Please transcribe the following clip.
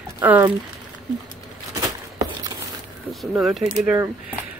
There's another Tegaderm.